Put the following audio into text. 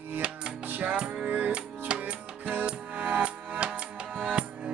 Our church will collide.